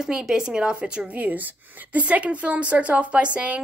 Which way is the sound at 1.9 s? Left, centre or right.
Right.